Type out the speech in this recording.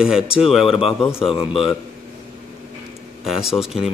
They had two, I would have bought both of them, but assholes can't even.